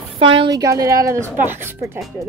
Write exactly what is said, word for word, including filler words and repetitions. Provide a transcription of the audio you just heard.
Finally got it out of this box protector.